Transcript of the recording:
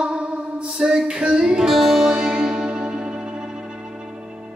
Say clearly.